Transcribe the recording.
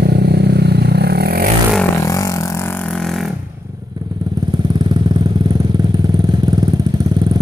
(no speech)